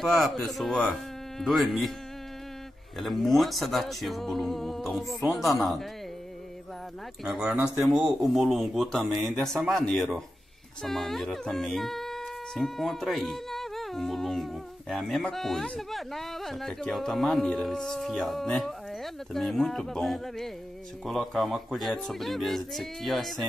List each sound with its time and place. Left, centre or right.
0.0 s speech: centre
3.0 s speech: centre
7.2 s speech: centre
7.9 s speech: right
8.3 s speech: centre
8.8 s speech: centre
9.9 s speech: centre
19.8 s speech: centre
21.0 s speech: centre